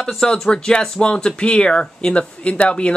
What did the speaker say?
Episodes where Jess won't appear that'll be in the